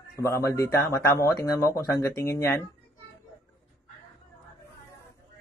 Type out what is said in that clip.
Baka maldita, mata mo, tingnan mo kung saan gatingin yan.